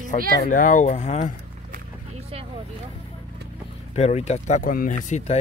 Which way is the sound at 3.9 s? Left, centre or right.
Left.